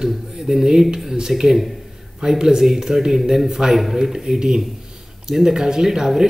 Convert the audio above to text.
Then 8 second, 5 plus 8, 13, then 5, right, 18. Then the calculate average.